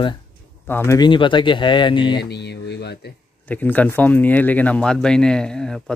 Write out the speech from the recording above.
तो हमें भी नहीं पता कि है या नहीं है। नहीं है, वही बात है, लेकिन कंफर्म नहीं है। लेकिन हमाद भाई ने।